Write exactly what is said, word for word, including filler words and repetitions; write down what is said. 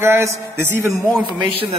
Guys, there's even more information that